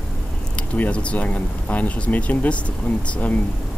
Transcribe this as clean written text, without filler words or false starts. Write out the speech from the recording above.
Du ja sozusagen ein rheinisches Mädchen bist und